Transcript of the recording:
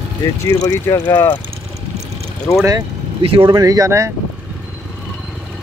ये चीर बगीचा का रोड है, इसी रोड में नहीं जाना है।